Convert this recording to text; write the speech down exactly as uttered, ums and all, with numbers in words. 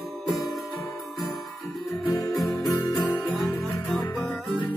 Jangan kau pergi.